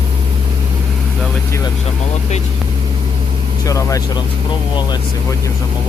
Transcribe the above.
Залетіли вже молотить. Вчора вечором спробували, сьогодні вже молотимо.